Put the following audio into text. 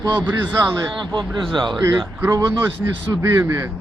Пообрізали Ну, пообрізали, да. кровоносні судини.